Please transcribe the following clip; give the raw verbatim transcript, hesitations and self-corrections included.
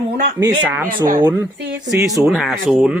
หมูเนาะ มีสามศูนย์สี่ศูนย์ห้าศูนย์.